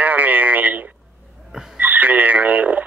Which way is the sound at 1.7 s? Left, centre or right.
Right.